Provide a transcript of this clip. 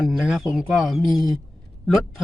นะครับผมก็มี รถ